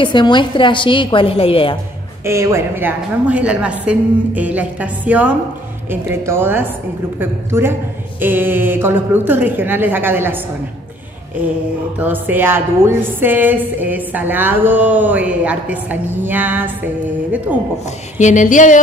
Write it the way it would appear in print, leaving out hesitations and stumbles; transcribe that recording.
Se muestra allí? ¿Cuál es la idea? Bueno, mira, armamos el almacén, la estación, entre todas, el grupo de cultura, con los productos regionales de acá de la zona. Todo sea dulces, salado, artesanías, de todo un poco. Y en el día de